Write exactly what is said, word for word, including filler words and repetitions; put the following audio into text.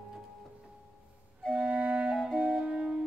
(no speech)